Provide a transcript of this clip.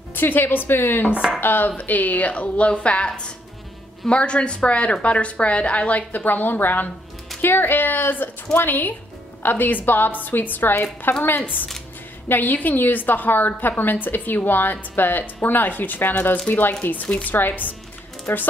2 tablespoons of a low-fat margarine spread or butter spread. I like the Brummel and Brown. Here is 20 of these Bob's Sweet Stripe peppermints. Now you can use the hard peppermints if you want, but we're not a huge fan of those. We like these Sweet Stripes. They're